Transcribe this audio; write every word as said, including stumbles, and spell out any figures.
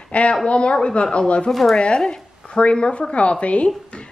At Walmart, we bought a loaf of bread, creamer for coffee,